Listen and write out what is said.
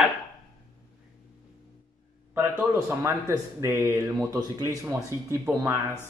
Para todos los amantes del motociclismo así tipo más